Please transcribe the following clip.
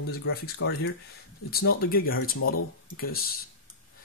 This graphics card here. It's not the gigahertz model because